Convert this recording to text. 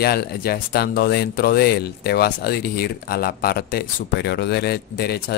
Ya estando dentro de él, te vas a dirigir a la parte superior derecha.